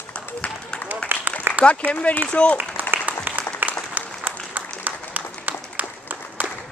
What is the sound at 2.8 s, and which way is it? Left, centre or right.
Applause, right.